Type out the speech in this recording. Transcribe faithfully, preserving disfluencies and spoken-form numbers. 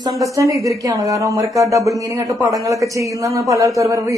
Misunderstand ചെയ്തിരിക്കുകയാണ്. കാരണം അവന്മാരൊക്കെ double meaning ആയിട്ട് പടങ്ങളൊക്കെ ചെയ്യുന്ന പല ആൾക്കാരും.